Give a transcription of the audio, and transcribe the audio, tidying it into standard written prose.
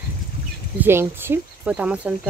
Gente, vou estar mostrando pra